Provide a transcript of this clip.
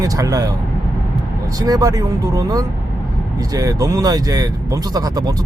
잘 나요. 시내바리 용도로는 이제 너무나 이제 멈췄다 갔다 멈췄다.